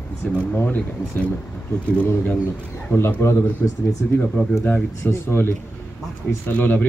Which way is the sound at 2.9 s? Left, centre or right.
Left.